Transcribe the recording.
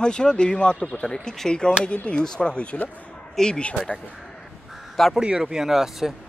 হয়েছিল দেবী মাহাত্ম্য প্রচারে, ঠিক সেই কারণে কিন্তু ইউজ করা হয়েছিল এই বিষয়টাকে। তারপরে ইউরোপিয়ানরা আসছে।